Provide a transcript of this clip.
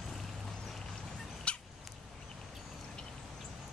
(no speech)